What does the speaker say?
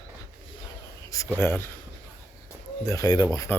Square দেখাইরাম আপনারা।